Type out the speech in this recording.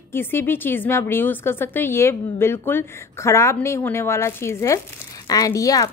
किसी भी चीज़ में आप रीयूज़ कर सकते हो, ये बिल्कुल ख़राब नहीं होने वाला चीज़ है। एंड ये आप।